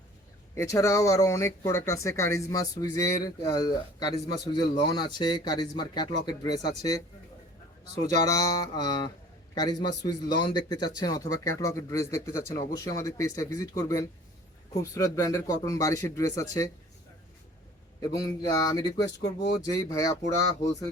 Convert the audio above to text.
এছাড়াও আরও অনেক প্রোডাক্ট আছে, কারিজমা সুইজের লন আছে, কারিজমার ক্যাটলগের ড্রেস আছে। সো যারা charisma Swiss loan দেখতে চাচ্ছেন অথবা ক্যাটলগের ড্রেস দেখতে চাচ্ছেন, অবশ্যই আমাদের পেজটা ভিজিট করবেন। খুবসুরত ব্র্যান্ডের কটন বারিশের ড্রেস আছে। এবং আমি রিকোয়েস্ট করব যেই ভাইয়াপুরা হোলসেল।